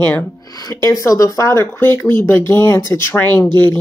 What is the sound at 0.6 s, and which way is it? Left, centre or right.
Speech, left.